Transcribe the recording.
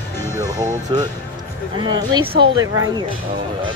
You be able to hold to it? I'm gonna at least hold it right here.